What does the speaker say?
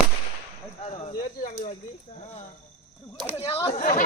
नेरची चांगली वाजली.